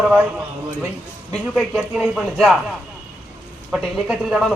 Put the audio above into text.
ભાઈ, બીજું કઈ કહેતી નહીં, પણ જા પટેલ, 31 દાડાનો.